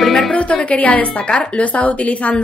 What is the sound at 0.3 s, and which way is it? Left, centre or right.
A woman's voice, left.